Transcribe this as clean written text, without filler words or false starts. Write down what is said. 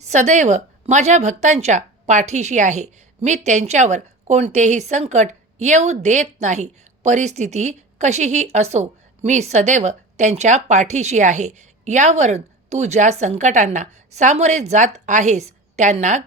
सदैव माझ्या भक्तांच्या पाठीशी आहे. मी त्यांच्यावर कोणतेही संकट येऊ देत नाही. परिस्थिती कशीही असो, मी सदैव त्यांच्या पाठीशी आहे. यावरून तू ज्या संकटांना सामोरे जात आहेस त्यांना.